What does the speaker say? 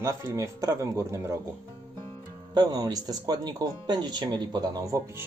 Na filmie w prawym górnym rogu. Pełną listę składników będziecie mieli podaną w opisie.